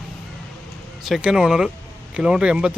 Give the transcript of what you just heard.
Second owner, kilometre 80.